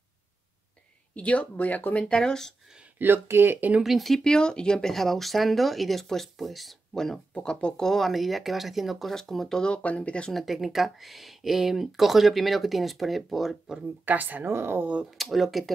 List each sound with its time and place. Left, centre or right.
1.1 s speech: left
2.0 s speech: centre
3.0 s speech: right
3.8 s speech: centre
4.2 s speech: centre
7.3 s speech: centre
10.3 s speech: centre
14.0 s speech: right
14.4 s speech: right
15.0 s speech: centre